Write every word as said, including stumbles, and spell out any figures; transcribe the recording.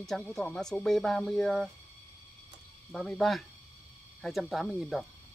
Trắng Phú Thọ mã số B ba mươi ba mươi ba, hai trăm tám mươi nghìn đồng.